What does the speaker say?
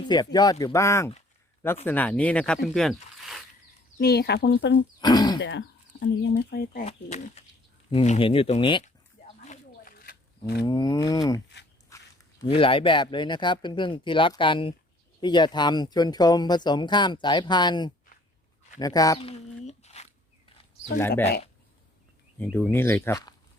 เสียบยอดอยู่บ้าง ลักษณะนี้นะครับเพื่อน นี่ค่ะเพิ่งเดี๋ยวอันนี้ยังไม่ค่อยแตกดี ๆเห็นอยู่ตรงนี้ เดี๋ยวเอามาให้ดูวันนี้ มีหลายแบบเลยนะครับ เพื่อนๆที่รักกันที่จะทำชวนชมผสมข้ามสายพันธุ์นะครับ อันนี้ มีหลายแบบ นี่ดูนี่เลยครับ